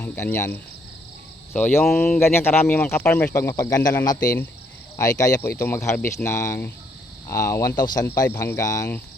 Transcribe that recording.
Ganyan. So yung ganyan karami mga ka-farmers, pag mapaganda lang natin ay kaya po itong mag-harvest ng 1,005 hanggang